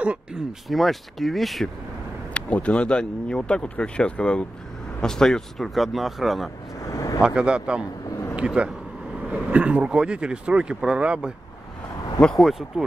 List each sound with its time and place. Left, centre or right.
0.0 s speech: centre
2.3 s speech: centre
6.8 s a sound: left
7.2 s speech: centre
12.4 s speech: centre